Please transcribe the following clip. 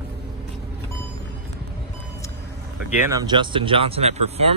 Again, I'm Justin Johnson at Performance.